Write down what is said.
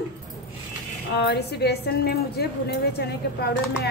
और इसी बेसन में मुझे भुने हुए चने के पाउडर में।